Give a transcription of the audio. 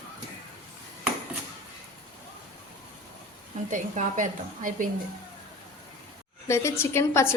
అంతే, ఇంకా ఆపేద్దాం, అయిపోయింది. ఇప్పుడైతే చికెన్ పచ్చడి.